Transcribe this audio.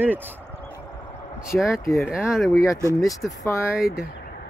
Minutes. Check it out. And we got the Mystified.